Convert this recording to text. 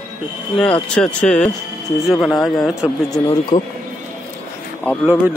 इतने अच्छे अच्छे चीज़ें बनाए गए हैं 26 जनवरी को। आप लोग भी।